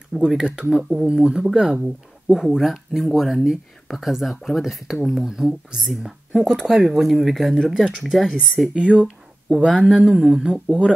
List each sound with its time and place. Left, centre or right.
0.1 s speech: centre
2.3 s speech: centre
8.7 s speech: right
10.4 s speech: right